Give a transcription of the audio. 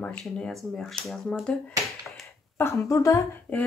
Markerlə yazım, bu yaxşı yazmadı. Baxın, burada.